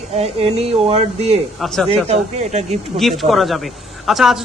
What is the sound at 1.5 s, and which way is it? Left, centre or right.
Speech, centre.